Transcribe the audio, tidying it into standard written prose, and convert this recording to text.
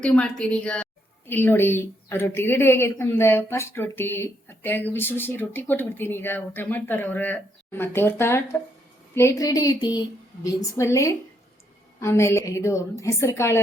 ರೊಟ್ಟಿ ಮಾಡ್ತೀನಿ ಈಗ. ಇಲ್ಲಿ ನೋಡಿ, ರೊಟ್ಟಿ ರೆಡಿ ಆಗೈತೆ ನಮ್ದು ಫಸ್ಟ್ ರೊಟ್ಟಿ. ಅತ್ಯಾಗ ಬಿಸಿ ಬಿಸಿ ರೊಟ್ಟಿ ಕೊಟ್ಟು ಬಿಡ್ತೀನಿ ಈಗ, ಊಟ ಮಾಡ್ತಾರ ಅವ್ರು. ಮತ್ತೆ ಅವ್ರ ತಾಟ್ ಪ್ಲೇಟ್ ರೆಡಿ ಐತಿ. ಬೀನ್ಸ್ ಪಲ್ಯ, ಆಮೇಲೆ ಇದು ಹೆಸರು ಕಾಳು.